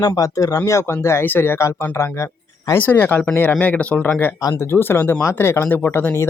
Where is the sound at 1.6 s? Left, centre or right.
Left.